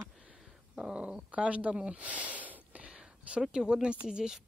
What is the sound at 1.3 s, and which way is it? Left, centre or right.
Speech, right.